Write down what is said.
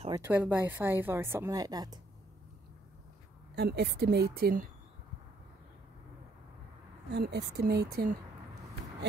Or 12 by 5 or something like that. I'm estimating.